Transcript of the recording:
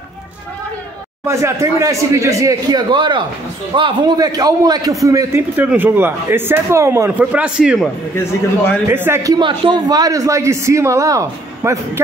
Rapaziada, terminar esse videozinho aqui agora, ó. Ó, vamos ver aqui. Ó o moleque que eu filmei o tempo inteiro no jogo lá. Esse é bom, mano. Foi pra cima. Esse aqui matou vários lá de cima, lá, ó. Mas quer